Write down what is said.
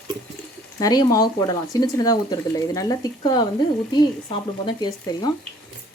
நிறைய மாவு போடலாம், சின்ன சின்னதாக ஊற்றுறது இல்லை. இது நல்லா திக்காக வந்து ஊற்றி சாப்பிடும்போது தான் டேஸ்ட் தெரியும்.